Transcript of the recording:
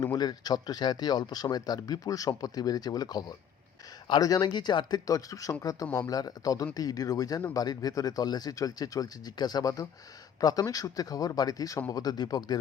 তৃণমূলের ছত্রছায়াতেই অল্প সময়ে তার বিপুল সম্পত্তি বেড়েছে বলে খবর। আরও জানা গিয়েছে, আর্থিক তছরূপ সংক্রান্ত মামলার তদন্তে ইডির অভিযান, বাড়ির ভেতরে তল্লাশি চলছে, চলছে জিজ্ঞাসাবাদও। প্রাথমিক সূত্রে খবর, বাড়িতেই সম্ভবত দীপক দের।